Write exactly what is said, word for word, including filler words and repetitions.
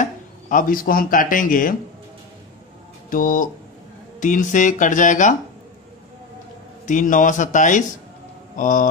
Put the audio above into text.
अब इसको हम काटेंगे तो तीन से कट जाएगा, तीन नौ सत्ताईस और।